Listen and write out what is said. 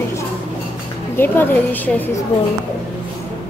Ninguém pode resistir a esses bolos.